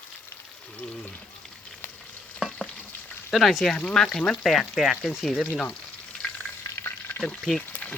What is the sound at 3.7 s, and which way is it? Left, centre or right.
Speech, left.